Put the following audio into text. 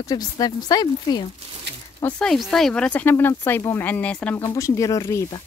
كتب الصيف مصايب فيهم وصايب صايب، راه حنا بغينا نتصايبوا مع الناس، راه ما كنبغوش نديروا الريبة.